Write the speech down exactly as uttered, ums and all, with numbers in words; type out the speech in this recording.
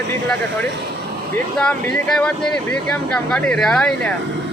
બીક લાગે થોડી. બીક તો આમ બીજી કઈ વાત નહીં, બીક એમ કે આમ ગાડી રેળાય ને.